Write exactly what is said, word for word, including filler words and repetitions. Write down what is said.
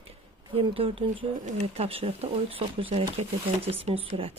iyirmi dördüncü tapşırıqda O X oxu üzrə hərəkət edən cismin sürəti.